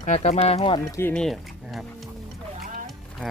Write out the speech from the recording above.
หากมาฮอดเมื่อกี้นี่นะครับ